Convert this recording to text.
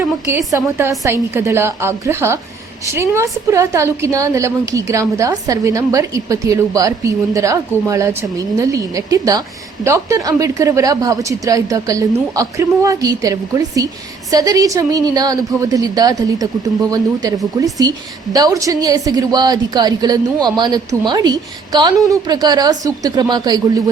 ಕ್ರಮಕ್ಕೆ ಸಮತಾ ಸೈನಿಕ ದಳ ಆಗ್ರಹ. ಶ್ರೀನಿವಾಸಪುರ ತಾಲೂಕಿನ ನೆಲವಂಕಿ ಗ್ರಾಮದ ಸರ್ವೆ ನಂಬರ್ 27/P1ರ ಗೋಮಾಳ ಜಮೀನಿನಲ್ಲಿ ನೆಟ್ಟಿದ್ದ ಡಾಕ್ಟರ್ ಅಂಬೇಡ್ಕರ್ ಅವರ ಭಾವಚಿತ್ರ ಇದ್ದ ಕಲ್ಲನ್ನು ಅಕ್ರಮವಾಗಿ ತೆರವುಗೊಳಿಸಿ, ಸದರಿ ಜಮೀನಿನ ಅನುಭವದಲ್ಲಿದ್ದ ದಲಿತ ಕುಟುಂಬವನ್ನು ತೆರವುಗೊಳಿಸಿ ದೌರ್ಜನ್ಯ ಎಸಗಿರುವ ಅಧಿಕಾರಿಗಳನ್ನು ಅಮಾನತು ಮಾಡಿ ಕಾನೂನು ಪ್ರಕಾರ ಸೂಕ್ತ ಕ್ರಮ ಕೈಗೊಳ್ಳುವ.